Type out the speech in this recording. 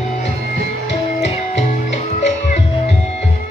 (no speech)